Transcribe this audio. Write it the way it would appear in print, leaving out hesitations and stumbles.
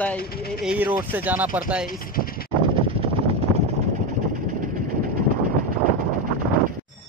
यही रोड से जाना पड़ता है। इस।